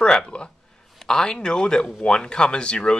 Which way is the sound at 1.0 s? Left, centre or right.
Centre.